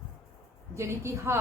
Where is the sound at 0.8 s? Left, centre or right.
Right.